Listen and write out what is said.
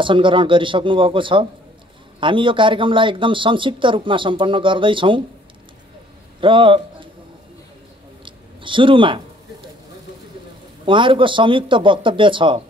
आसन ग्रहण गरिसक्नु भएको छ। हामी यो कार्यक्रमलाई एकदम संक्षिप्त रूपमा सम्पन्न गर्दैछौँ र सुरुमा उहाँहरूको संयुक्त वक्तव्य छ।